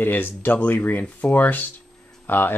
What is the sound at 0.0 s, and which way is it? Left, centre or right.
Speech, left.